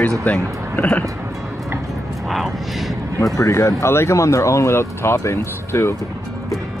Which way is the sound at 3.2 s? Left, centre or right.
Left.